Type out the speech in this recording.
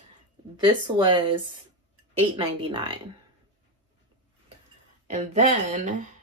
This was $8.99. And then